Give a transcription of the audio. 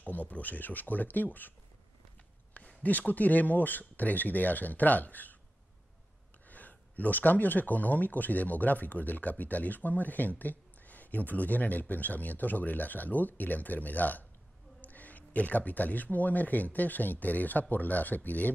Como procesos colectivos. Discutiremos tres ideas centrales. Los cambios económicos y demográficos del capitalismo emergente influyen en el pensamiento sobre la salud y la enfermedad. El capitalismo emergente se interesa por las epidemias.